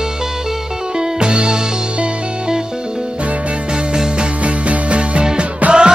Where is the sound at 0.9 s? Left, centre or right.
Right.